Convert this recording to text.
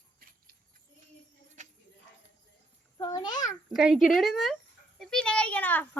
കഴിക്കണേ. പിന്നെ കഴിക്കണോ?